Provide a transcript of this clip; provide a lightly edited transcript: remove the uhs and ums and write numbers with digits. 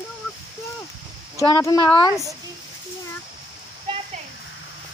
Do you want up in my arms? Yeah.